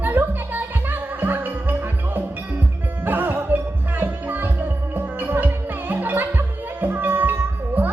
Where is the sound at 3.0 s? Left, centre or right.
Right.